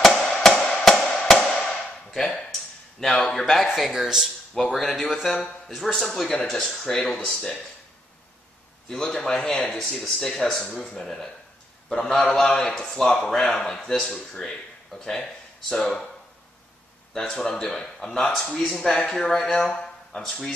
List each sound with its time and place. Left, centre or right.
0.0 s music: centre
1.5 s tap: centre
3.1 s speech: centre
4.6 s speech: centre
5.9 s speech: centre
6.1 s speech: centre
8.8 s speech: centre
17.1 s speech: centre